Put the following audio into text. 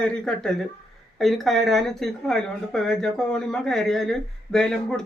കയറി കെട്ടല്. അതിന് കയറാനെത്തി കാലുകൊണ്ട് ഇപ്പൊ വെച്ച കോണിമ കയറിയാൽ ബലം.